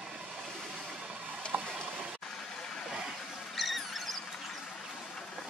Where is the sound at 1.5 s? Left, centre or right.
Right.